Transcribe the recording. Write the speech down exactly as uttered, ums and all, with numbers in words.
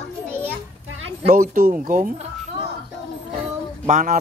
ដូចទូលបង្គំបានអ